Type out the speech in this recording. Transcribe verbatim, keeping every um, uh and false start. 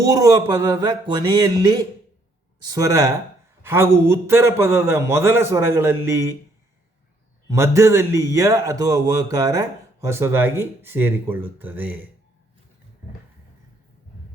ಪೂರ್ವ ಪದದ ಕೊನೆಯಲ್ಲಿ ಸ್ವರ ಹಾಗೂ ಉತ್ತರ ಪದದ ಮೊದಲ ಸ್ವರಗಳಲ್ಲಿ ಮಧ್ಯದಲ್ಲಿ ಯ ಅಥವಾ ವಕಾರ ಹೊಸದಾಗಿ ಸೇರಿಕೊಳ್ಳುತ್ತದೆ.